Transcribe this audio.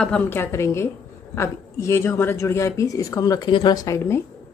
अब हम क्या करेंगे, अब ये जो हमारा जुड़ गया है पीस, इसको हम रखेंगे थोड़ा साइड में।